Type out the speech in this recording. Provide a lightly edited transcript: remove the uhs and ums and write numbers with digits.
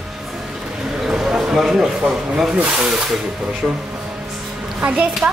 Нажмешь, я скажу, хорошо? А здесь как?